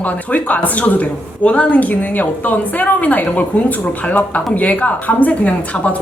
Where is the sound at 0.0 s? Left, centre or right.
Left.